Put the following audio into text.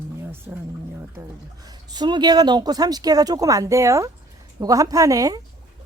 여섯, 여덟, 20개가 넘고 30개가 조금 안 돼요. 이거 한 판에.